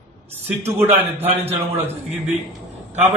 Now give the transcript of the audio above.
Sit కూడా నిర్ధారించడం కూడా జరిగింది. కాబట్టి.